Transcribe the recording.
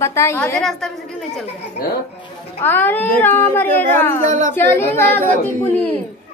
बताइए। आधे रास्ते में से क्यों नहीं चल गए? अरे राम रे राम, चली गया धोती कुनी।